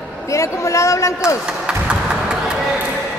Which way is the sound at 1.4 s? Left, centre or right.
Centre.